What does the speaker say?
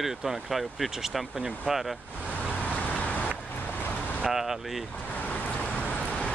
To na kraju priče štampanjem para, ali.